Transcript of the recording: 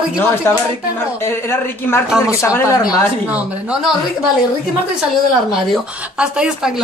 No, estaba Ricky Martin, era Ricky Martin el que estaba en el armario. No, hombre, no, vale, Ricky Martin salió del armario. Hasta ahí está claro.